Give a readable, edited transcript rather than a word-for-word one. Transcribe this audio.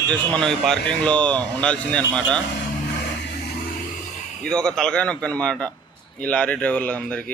వచ్చేసి మనం ఈ పార్కింగ్లో ఉండాల్సిందే అనమాట. ఇది ఒక తలకాయ నొప్పి అనమాట ఈ లారీ డ్రైవర్లందరికీ.